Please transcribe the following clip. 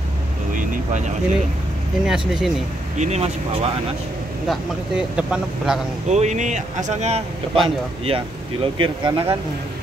Oh, ini banyak, Mas. Ini asli sini. Ini masih bawaan, Mas. Enggak, maksudnya depan atau belakang? Oh, ini asalnya depan, ya? Iya, dilokir karena kan.